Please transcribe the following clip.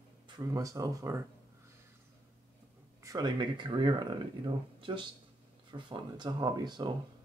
Prove myself or try to make a career out of it, you know, just for fun. It's a hobby, so.